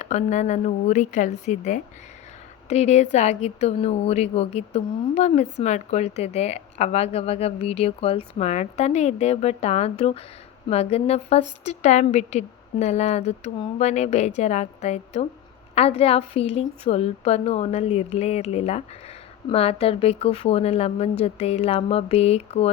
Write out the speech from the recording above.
ಅವನ್ನ ನಾನು ಊರಿಗೆ ಕಳಿಸಿದ್ದೆ. 3 ಡೇಸ್ ಆಗಿತ್ತು ಅವನು ಊರಿಗೆ ಹೋಗಿ. ತುಂಬ ಮಿಸ್ ಮಾಡ್ಕೊಳ್ತಿದ್ದೆ. ಅವಾಗವಾಗ ವೀಡಿಯೋ ಕಾಲ್ಸ್ ಮಾಡ್ತಾನೇ ಇದ್ದೆ. ಬಟ್ ಆದರೂ ಮಗನ್ನ ಫಸ್ಟ್ ಟೈಮ್ ಬಿಟ್ಟಿದ್ನಲ್ಲ, ಅದು ತುಂಬಾ ಬೇಜಾರಾಗ್ತಾಯಿತ್ತು. ಆದರೆ ಆ ಫೀಲಿಂಗ್ ಸ್ವಲ್ಪನೂ ಅವನಲ್ಲಿ ಇರಲೇ ಇರಲಿಲ್ಲ. ಮಾತಾಡಬೇಕು ಫೋನಲ್ಲಿ ಅಮ್ಮನ ಜೊತೆ, ಇಲ್ಲ ಅಮ್ಮ ಬೇಕು.